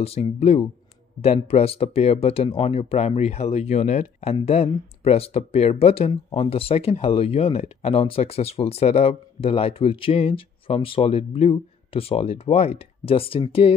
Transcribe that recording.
Pulsing blue. Then press the pair button on your primary Halo unit and then press the pair button on the second Halo unit. And on successful setup, the light will change from solid blue to solid white. Just in case.